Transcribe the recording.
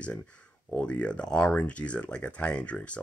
and all the orange. These are like Italian drinks.